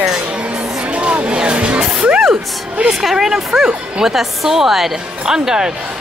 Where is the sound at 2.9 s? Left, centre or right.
Centre.